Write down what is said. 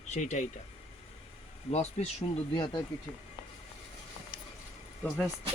সেইটা এটা। Blouse piece সুন্দর, দুই হাতায় পিঠে। তো ফ্রেন্ডস।